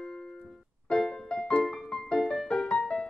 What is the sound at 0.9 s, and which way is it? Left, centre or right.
Music, centre.